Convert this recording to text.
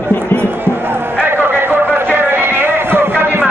Ecco che Corvaziere li riecco.